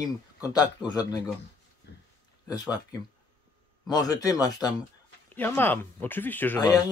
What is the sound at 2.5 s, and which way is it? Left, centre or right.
Speech, centre.